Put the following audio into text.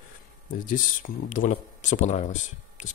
Здесь довольно все понравилось. То есть